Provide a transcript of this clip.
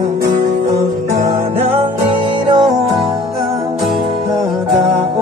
Anga nang·ni ong·a.